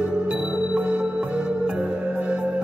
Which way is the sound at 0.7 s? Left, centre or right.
Right.